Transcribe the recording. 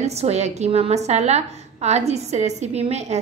सोया कीमा मसाला। आज इस रेसिपी में।